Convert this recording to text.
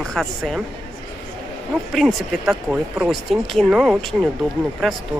Хосе. Ну, в принципе, такой простенький, но очень удобный, просторный.